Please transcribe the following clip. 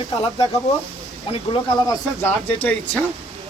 Colour দেখাবো, অনেকগুলো colour আছে, যার যেটা ইচ্ছা।